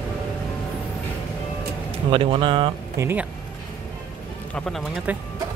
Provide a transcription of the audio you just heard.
Nggak ada yang warna ini ya? Apa namanya teh?